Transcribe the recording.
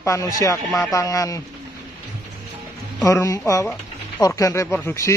Usia kematangan organ reproduksi.